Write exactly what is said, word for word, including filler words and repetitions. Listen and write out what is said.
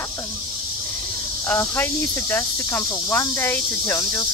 Happen. Uh, highly suggest to come for one day to Jeonju.